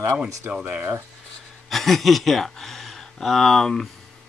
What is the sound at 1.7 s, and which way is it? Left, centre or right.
Speech, centre.